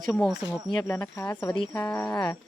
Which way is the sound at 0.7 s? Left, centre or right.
Centre.